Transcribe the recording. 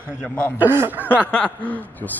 Your mum. You're